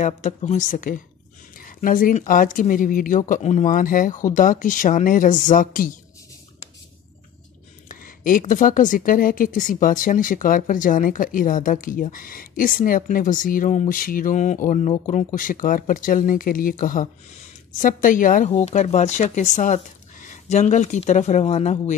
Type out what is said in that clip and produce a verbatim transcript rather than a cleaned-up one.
आप तक पहुंच सके। नाज़रीन, आज की मेरी वीडियो का उन्वान है खुदा की शान रज़्ज़ाकी। एक दफ़ा का जिक्र है कि किसी बादशाह ने शिकार पर जाने का इरादा किया। इसने अपने वज़ीरों, मुशीरों और नौकरों को शिकार पर चलने के लिए कहा। सब तैयार होकर बादशाह के साथ जंगल की तरफ रवाना हुए।